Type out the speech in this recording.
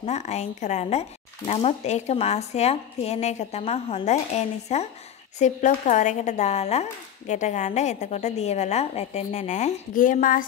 නම් අයින් කරන්න. නමුත් ඒක මාසයක් තියෙන එක තමයි හොඳ. ඒ නිසා සිප්ලොක් කවර් එකට දාලා ගැට ගන්න. එතකොට දිය වෙලා වැටෙන්නේ නෑ. ගිය මාසේ.